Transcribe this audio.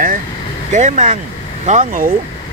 Kém ăn, khó ngủ.